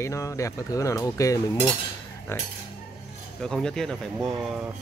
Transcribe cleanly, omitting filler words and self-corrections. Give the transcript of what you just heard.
Nó đẹp các thứ là nó ok thì mình mua. Đấy. Chứ không nhất thiết là phải mua.